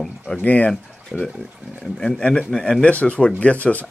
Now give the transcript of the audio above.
Again, and this is what gets us